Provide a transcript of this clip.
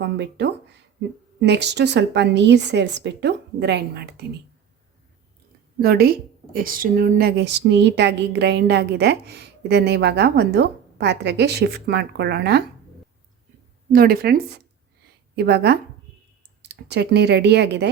ಕೊಂಬಿಟ್ಟು next ಸ್ವಲ್ಪ ನೀರು ಸೇರಿಸ್ಬಿಟ್ಟು grind ಮಾಡ್ತೀನಿ. ನೋಡಿ, ಎಷ್ಟು ನುಣ್ಣಗೆ ಎಷ್ಟು ನೀಟಾಗಿ ಗ್ರೈಂಡ್ ಆಗಿದೆ. ಇದನ್ನು ಇವಾಗ ಒಂದು ಪಾತ್ರೆಗೆ ಶಿಫ್ಟ್ ಮಾಡ್ಕೊಳ್ಳೋಣ. ನೋಡಿ ಫ್ರೆಂಡ್ಸ್, ಇವಾಗ ಚಟ್ನಿ ರೆಡಿಯಾಗಿದೆ.